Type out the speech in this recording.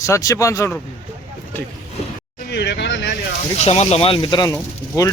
755 रुपये. ठीक. रिक्षामधला माल मित्रांनो, गोल्ड.